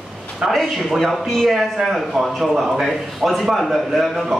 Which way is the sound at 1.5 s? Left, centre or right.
Centre.